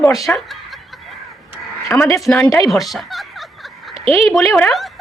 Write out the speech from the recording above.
বর্ষা, আমাদের স্নানটাই ভরসা, এই বলে ওরা।